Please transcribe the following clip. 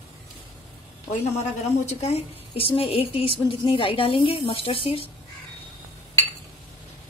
Oil हमारा गर्म हो चुका है। इसमें 1 टीस्पून जितनी राई डालेंगे, मस्टर्ड सीड्स।